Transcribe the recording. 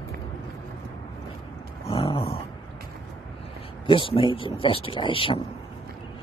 Wow. This needs investigation.